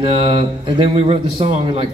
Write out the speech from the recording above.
And then we wrote the song in like